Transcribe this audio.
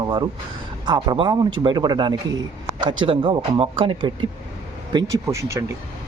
వారు ఆ ప్రభావం నుంచి బయటపడడానికి ఖచ్చితంగా ఒక మొక్కని పెట్టి పెంచి పోషించండి.